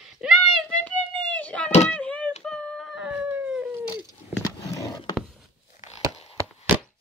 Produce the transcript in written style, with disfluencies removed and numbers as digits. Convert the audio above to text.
Nein, bitte nicht! Oh nein, Hilfe!